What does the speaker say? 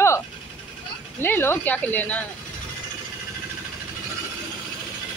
ले लो, क्या लेना है।